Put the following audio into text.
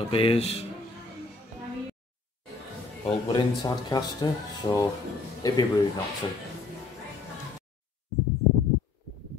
Beers. Well, we're in Tadcaster, so it'd be rude not to.